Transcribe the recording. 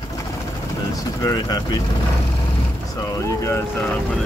And she's very happy. So you guys, I'm gonna